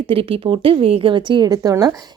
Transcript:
திருப்பி போட்டு வேக வச்சு எடுத்தோன்னா.